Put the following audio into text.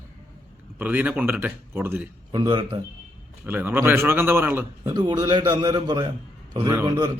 പ്രതിനെ കൊണ്ടുവരട്ടെ കോടതിയിൽ. കൊണ്ടുവരട്ടെ. അല്ലേ? നമ്മുടെ പ്രേക്ഷകർക്ക് എന്താ പറയാനുള്ളത്? എന്നിട്ട് കൂടുതലായിട്ട് അന്നേരം പറയാം. പ്രതിയെ കൊണ്ടുവരട്ടെ.